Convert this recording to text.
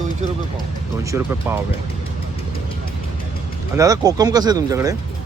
200 रुपये पाव. 200 रुपये पाव आहे. आणि दादा, कोकम कसं आहे तुमच्याकडे?